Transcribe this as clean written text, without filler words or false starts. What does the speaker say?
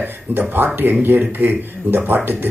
இந்த பாட்டு எங்கே இருக்கு? இந்த பாட்டு.